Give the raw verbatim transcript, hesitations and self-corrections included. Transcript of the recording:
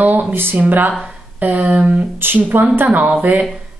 Mi sembra ehm, cinquantanove.